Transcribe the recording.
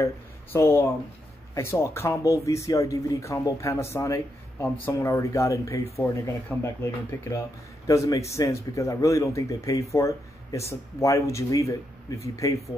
So I saw a combo VCR DVD combo Panasonic. Someone already got it and paid for it, and they're gonna come back later and pick it up. Doesn't make sense because I really don't think they paid for it. It's why would you leave it if you paid for it?